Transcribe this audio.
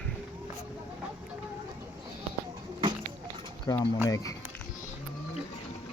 কাম অনেক।